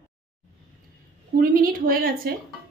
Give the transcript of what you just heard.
20 minute হয়ে গেছে।